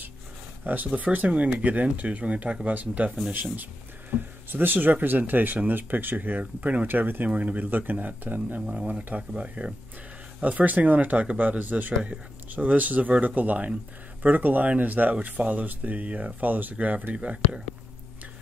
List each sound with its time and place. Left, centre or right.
0.8 s speech: right
4.1 s speech: right
7.2 s speech: right
8.8 s speech: right
10.4 s speech: right